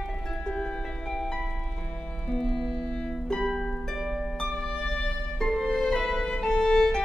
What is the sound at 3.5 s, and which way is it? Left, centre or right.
Harp, centre.